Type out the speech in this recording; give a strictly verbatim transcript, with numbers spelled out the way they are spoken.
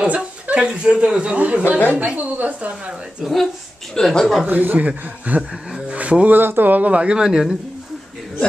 ठ्याक्कै। फुपूको जस्तो अनुहार भएछ। फुपूको जस्तो भएको भाग्यमानी हो नि।